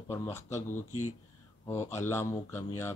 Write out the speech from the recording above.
پرمختګ وکړي او الله مو کامیاب.